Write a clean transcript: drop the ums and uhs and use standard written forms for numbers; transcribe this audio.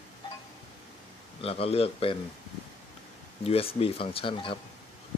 แล้วก็เลือกเป็น USB function ครับ